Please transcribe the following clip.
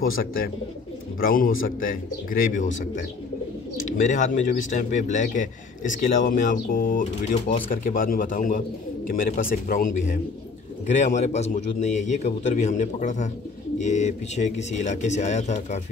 हो सकता है, ब्राउन हो सकता है, ग्रे भी हो सकता है। मेरे हाथ में जो भी इस टाइम पे ब्लैक है, इसके अलावा मैं आपको वीडियो पॉज करके बाद में बताऊंगा कि मेरे पास एक ब्राउन भी है। ग्रे हमारे पास मौजूद नहीं है। ये कबूतर भी हमने पकड़ा था, ये पीछे किसी इलाके से आया था, काफ़ी।